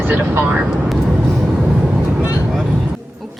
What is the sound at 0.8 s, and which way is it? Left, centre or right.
Vehicle, centre.